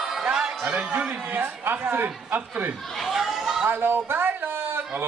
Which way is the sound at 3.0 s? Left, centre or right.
Centre.